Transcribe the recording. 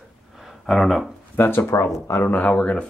I don't know. That's a problem. I don't know how we're going to